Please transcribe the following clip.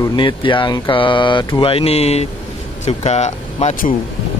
Unit yang kedua ini juga maju.